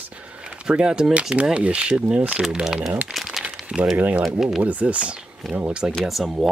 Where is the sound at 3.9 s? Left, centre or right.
Right.